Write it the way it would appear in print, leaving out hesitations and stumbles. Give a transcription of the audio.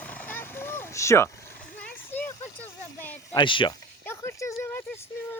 Тату, Що? знаєш, що я хочу зробити? А що? Я хочу зробити.